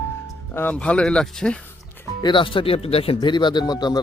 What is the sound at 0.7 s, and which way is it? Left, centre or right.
Speech, left.